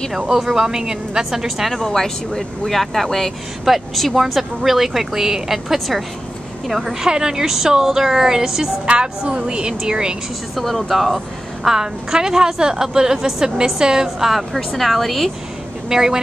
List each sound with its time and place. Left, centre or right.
0.3 s a woman's voice: centre
1.7 s a woman's voice: centre
8.8 s a woman's voice: right
10.5 s speech: centre
11.6 s a woman's voice: centre
14.3 s speech: centre
15.9 s a woman's voice: centre